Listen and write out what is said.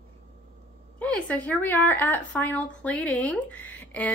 Okay, so here we are at final plating, and